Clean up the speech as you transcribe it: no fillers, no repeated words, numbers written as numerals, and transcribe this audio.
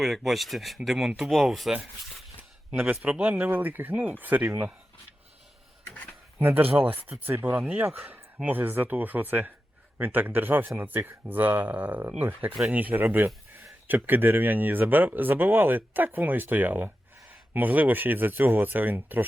Як бачите, демонтував все. Не без проблем невеликих, ну все рівно. Не держалась тут цей баран ніяк. Може, з-за того, що це він так держався на цих, ну, як раніше робив. Чопки дерев'яні забивали, так воно і стояло. Можливо, ще й за цього це він трошки.